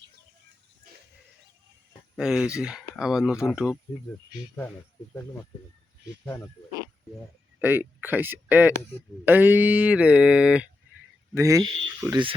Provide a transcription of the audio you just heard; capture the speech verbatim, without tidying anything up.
এই যে আবার নতুন টোপ। এই খাইছে, এই রে দেখি।